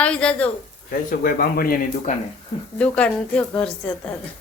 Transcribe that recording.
આવી જાજો. જયસુખભાઈ બાંભણિયાની દુકાને. દુકાન નથી, ઘર છે તારે.